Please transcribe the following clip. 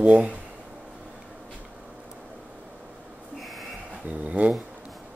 Lọ́wọ́.